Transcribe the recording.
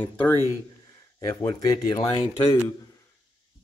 3, F-150 in lane 2.